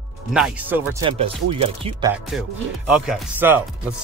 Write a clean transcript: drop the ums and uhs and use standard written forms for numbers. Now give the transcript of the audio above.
Nice, Silver Tempest. Oh, you got a cute pack too. Yes. Okay, so let's